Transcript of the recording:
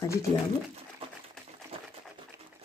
Agitiamo.